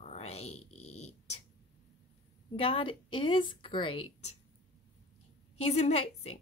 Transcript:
Great. God is great. He's amazing.